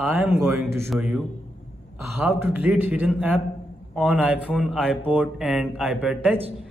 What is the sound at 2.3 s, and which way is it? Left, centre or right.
Speech, centre.